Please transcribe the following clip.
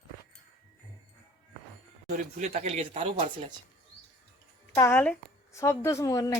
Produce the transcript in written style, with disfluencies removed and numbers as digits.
ধরে ভুলে তাকে লেগেছে, তারও পার্সেল আছে। তাহলে সব দোষ মোর।